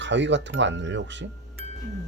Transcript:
가위 같은 거 안 눌려 혹시?